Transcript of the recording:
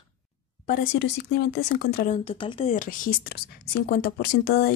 Para Cirrus igniventris se encontraron un total de 10 registros, 50% de